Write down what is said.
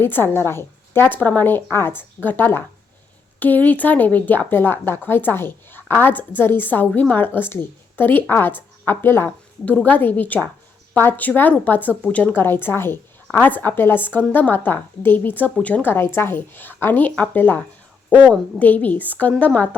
चालणार आहे. त्याचप्रमाणे आज घटाला केळीचा नैवेद्य आपल्याला दाखवायचा आहे. आज जरी सहावी माळ असली तरी आज आपल्याला दुर्गादेवीच्या पाचव्या रूपाचं पूजन करायचं आहे. आज आपल्याला स्कंदमाता देवीचं पूजन करायचं आहे आणि आपल्याला ओम देवी स्कंदमाता.